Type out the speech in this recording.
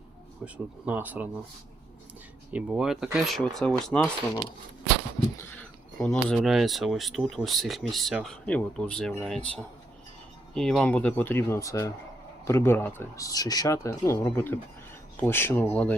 Ось тут насрано. І буває таке, що оце ось насрано, воно з'являється ось тут, ось в цих місцях, і отут з'являється. І вам буде потрібно це прибирати, зчищати, ну, робити площину гладеньку.